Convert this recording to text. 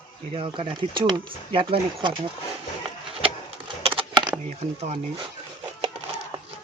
เดี๋ยวจะเอากระดาษทิชชู่ยัดไว้ในขวดนะครับ ในขั้นตอนนี้